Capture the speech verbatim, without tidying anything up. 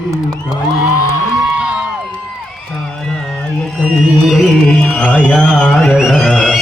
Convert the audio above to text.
சாராய கங்கை ஆயாதடா.